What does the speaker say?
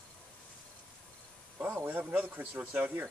Wow, we have another Chrysurus out here.